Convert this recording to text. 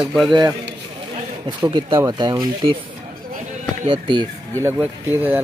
लगभग इसको कितना बताया, 29 या 30, ये लगभग 30,000।